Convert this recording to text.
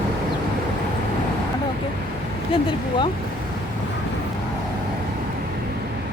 Okay, ഇതെന്തൊരു പൂവാ?